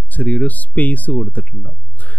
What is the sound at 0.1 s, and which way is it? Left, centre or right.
Speech, left.